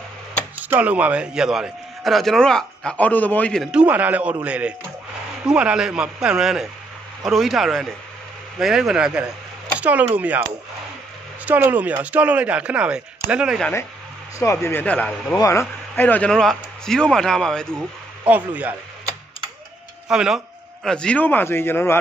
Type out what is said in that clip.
Stop လုပ်မှပဲရပ်သွားတယ်အဲ့တော့ကျွန်တော်တို့ကဒါ auto သဘောကြီးဖြစ်နေ2မှာထားလဲ auto လဲတယ်2မှာထားလဲမှာပန့် run တယ် auto ကြီးထား run တယ် magnetic contactor ကတ်တယ် stop လုပ်လို့မရဘူး။ Stop လုပ်လို့မရဘူး။ Stop လုပ်လိုက်တာခဏပဲလက်လွတ်လိုက်တာနဲ့ stop ပြန်ပြန်တက်လာတယ်သဘောပါနော်အဲ့တော့ကျွန်တော်တို့က0မှာထားမှပဲသူ့ကို off လို့ရတယ်ဟုတ်ပြီနော်။အဲ့တော့0မှာဆိုရင်ကျွန်တော်တို့က